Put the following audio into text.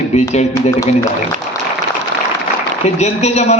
42 त्या ठिकाणी झाले. हे जनतेच्या मनात.